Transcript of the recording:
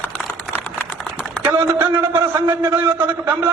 ಕೆಲವೊಂದು ಕನ್ನಡ ಪರ ಸಂಘಟನೆಗಳು ಇವತ್ತು ಅದಕ್ಕೆ ಬೆಂಬಲ.